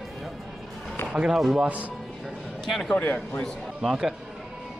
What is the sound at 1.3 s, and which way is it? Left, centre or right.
Speech, centre.